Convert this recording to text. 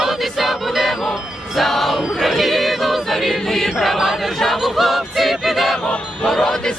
Боротися будемо за Україну, за вільні права державу, хлопці, підемо боротися.